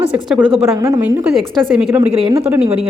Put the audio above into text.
Extra கொடுக்க போகிறாங்கன்னா நம்ம இன்னும் கொஞ்சம் எக்ஸ்ட்ரா சேமிக்கிறோம் அப்படிங்கிற எண்ணத்தோட நீங்கள் வரீங்க.